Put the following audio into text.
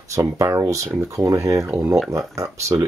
Some barrels in the corner here or not, that absolutely.